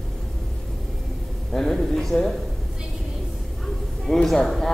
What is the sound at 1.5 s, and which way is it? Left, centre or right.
Speech, centre.